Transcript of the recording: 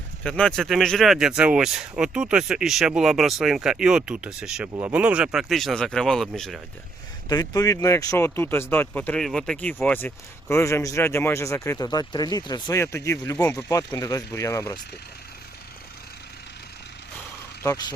15 міжряддя — це ось отут ось іще була б рослинка, і отут ось ще була. Воно вже практично закривало б міжряддя. То відповідно, якщо отут ось дать по 3, в такій фазі, коли вже міжряддя майже закрито, дать 3 літри, соя тоді в будь-якому випадку не дасть бур'янам рости. Так що.